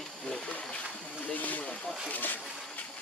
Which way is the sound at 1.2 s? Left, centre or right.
Left.